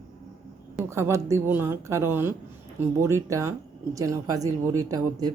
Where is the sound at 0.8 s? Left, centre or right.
Centre.